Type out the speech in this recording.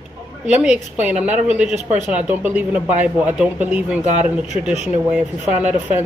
Let me explain. I'm not a religious person. I don't believe in the Bible. I don't believe in God in the traditional way. If you find that offensive,